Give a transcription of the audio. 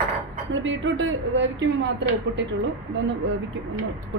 നമ്മൾ ബീട്രൂട്ട് വേവിക്കുമ്പോൾ മാത്രമേ ഉപ്പിട്ടിട്ടുള്ളൂ. ഇതൊന്ന് വേവിക്കും, ഒന്ന്.